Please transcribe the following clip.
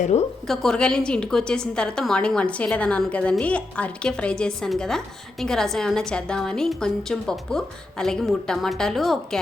ఇంకా కూరగాయల నుంచి ఇంటికి వచ్చేసిన తర్వాత మార్నింగ్ వంట చేయలేదన్నాను కదండి, అరటికాయ ఫ్రై చేస్తాను కదా, ఇంకా రసం ఏమైనా చేద్దామని కొంచెం పప్పు, అలాగే 3 టమాటాలు, ఒక